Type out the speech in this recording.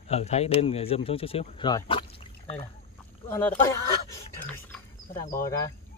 Ừ, thấy đến zoom xuống chút xíu. Rồi. Đây nè. Nó đang bò ra.